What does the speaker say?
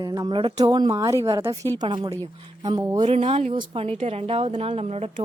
நம்மளோட டோன் மாறி வரதை ஃபீல் பண்ண முடியும். நம்ம ஒரு நாள் யூஸ் பண்ணிவிட்டு ரெண்டாவது நாள் நம்மளோட.